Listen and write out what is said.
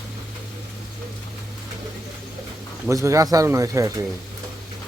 বুঝবে আচার নয় শেষ।